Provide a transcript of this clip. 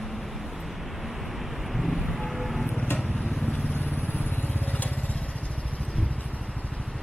(no speech)